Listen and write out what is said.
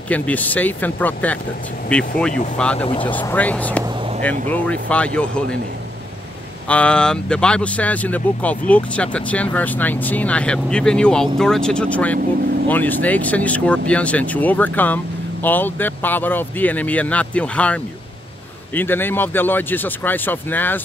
Can be safe and protected before you, Father. We just praise you and glorify your holy name. The Bible says in the book of Luke, chapter 10, verse 19, I have given you authority to trample on snakes and scorpions and to overcome all the power of the enemy, and nothing will harm you. In the name of the Lord Jesus Christ of Nazareth.